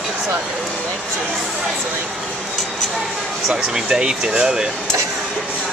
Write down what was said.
Looks like little eggs or something. It's like something Dave did earlier.